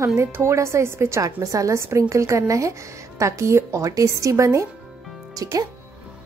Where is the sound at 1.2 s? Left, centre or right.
Right.